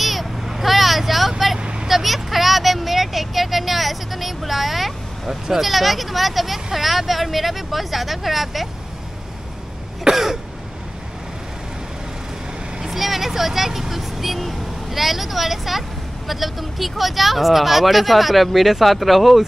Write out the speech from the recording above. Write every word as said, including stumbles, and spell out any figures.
घर आ जाओ, पर तबीयत खराब है, मेरा टेक केयर करने ऐसे तो नहीं बुलाया है। मुझे अच्छा, अच्छा। लगा कि तुम्हारा तबीयत खराब है और मेरा भी बहुत ज़्यादा खराब है, इसलिए मैंने सोचा कि कुछ दिन रह लूँ तुम्हारे साथ, मतलब तुम ठीक हो जाओ, उसके बाद हाँ, हमारे साथ रह, मेरे साथ रहो।